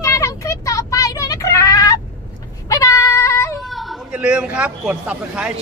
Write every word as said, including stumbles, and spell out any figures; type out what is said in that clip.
การทำคลิปต่อไปด้วยนะครับ บ๊ายบาย ผมอย่าลืมครับกด subscribe.